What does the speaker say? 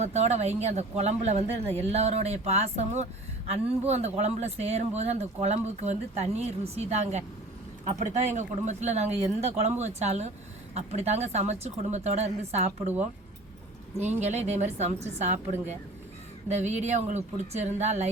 குடும்பத்தோடு வைங்க. அந்த குழம்புல வந்து அந்த எல்லாரோடைய பாசமும் அன்பும் அந்த குழம்புல சேரும்போது அந்த குழம்புக்கு வந்து தனி ருசி தாங்க. அப்படி தான் எங்கள் குடும்பத்தில் நாங்கள் எந்த குழம்பு வச்சாலும் அப்படி தாங்க சமைச்சு குடும்பத்தோடு இருந்து சாப்பிடுவோம். நீங்களும் இதே மாதிரி சமைச்சு சாப்பிடுங்க. இந்த வீடியோ உங்களுக்கு பிடிச்சிருந்தா லைக்.